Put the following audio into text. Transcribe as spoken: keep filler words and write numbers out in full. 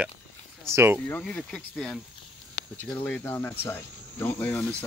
So, So you don't need a kickstand, but you gotta lay it down that side. Don't lay it on this side.